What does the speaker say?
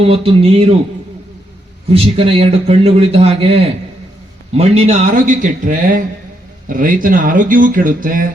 ಮತ್ತು ನೀರು ಕೃಷಿಕನ ಎರಡು ಕಣ್ಣುಗಳಿದ್ದ ಹಾಗೆ. ಮಣ್ಣಿನ ಆರೋಗ್ಯ ಕೆಟ್ಟರೆ ರೈತನ ಆರೋಗ್ಯವೂ ಕೆಡುತ್ತೆ.